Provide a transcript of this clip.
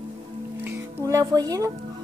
Vous la voyez là?